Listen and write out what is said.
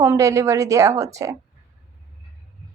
Home delivery দেওয়া হচ্ছে।